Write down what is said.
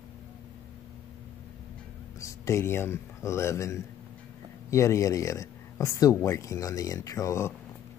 Stadium 11, yada yada yada. I'm still working on the intro.